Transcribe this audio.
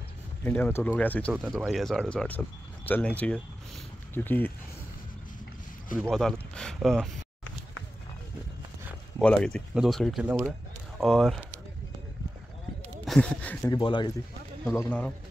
India में तो लोग ऐसे ही चलते हैं, तो भाई हैज़ार्ड वज़ार्ड सब चलना ही चाहिए, क्योंकि अभी बहुत हालत बॉल आ गई थी। मैं दोस्त क्रिकेट खेल रहा हूँ पूरे और इनकी बॉल आ गई थी, मैं ब्लॉग बना रहा हूँ।